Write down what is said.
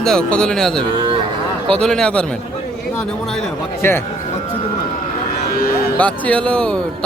দাও, কত হলে নেওয়া যাবে? কত হলে নেওয়া পারবেন? না, নেবো না। হ্যাঁ, বাচ্চি হলো।